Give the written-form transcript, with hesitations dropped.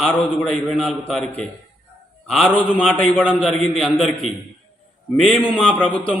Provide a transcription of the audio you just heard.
ఆ రోజు కూడా 24 తారీఖే. ఆ రోజు మాట ఇవ్వడం జరిగింది అందరికీ. మేము మా ప్రభుత్వం.